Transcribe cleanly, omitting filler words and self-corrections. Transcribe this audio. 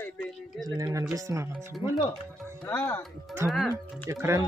అసలు నేను కనిపిస్తున్నాను అసలు మొత్తం ఎక్కడైనా.